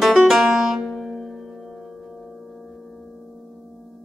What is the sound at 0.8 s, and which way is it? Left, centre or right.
Music, centre.